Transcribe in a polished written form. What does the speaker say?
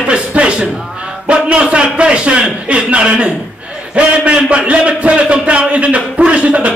Manifestation. But no, salvation is not a name. Amen. But let me tell you, sometimes it's in the foolishness of the